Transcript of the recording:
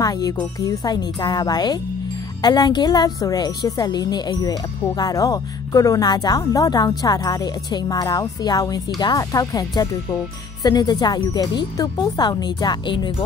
မာရေးကို ဂရုစိုက်နေကြရပါတယ်။ အလန်ဂေးလက်ဆိုတဲ့84နှစ်အရွယ်အဖိုးကတော့ ကိုရိုနာကြောင့် လော့ဒေါင်းချထားတဲ့အချိန်မှာတောင် ဆရာဝန်ဆီကထောက်ခံချက်တွေကို စနစ်တကျယူခဲ့ပြီး သူပို့ဆောင်နေကြအိမ်တွေကို